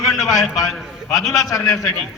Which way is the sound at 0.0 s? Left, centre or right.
Centre.